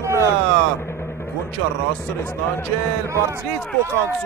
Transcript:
Գոնչար հասցրեց նահանջել, բարձրից փոխանցում։